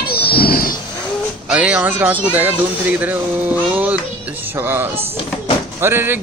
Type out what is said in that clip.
अरे यहाँ से कहाँ से कूदाएगा? धूम 3 किधर है? ओ शाबाश। अरे अरे।